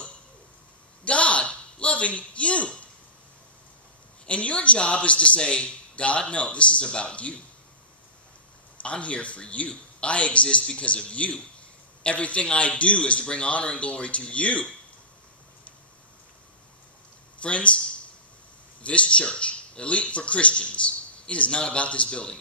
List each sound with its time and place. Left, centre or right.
1.0 s a sound: left
4.3 s a man's voice: left
8.8 s a man's voice: left
17.4 s a man's voice: left